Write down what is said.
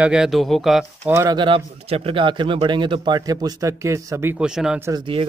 गया है दोहों का। और अगर आप चैप्टर के आखिर में बढ़ेंगे तो पाठ्य पुस्तक के सभी क्वेश्चन आंसर्स दिए।